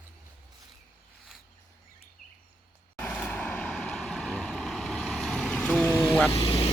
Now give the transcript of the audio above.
จวบ